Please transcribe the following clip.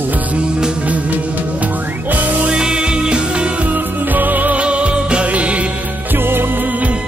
Riêng. Ôi những ước mơ đầy chôn.